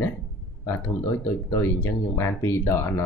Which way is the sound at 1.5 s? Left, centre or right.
Left.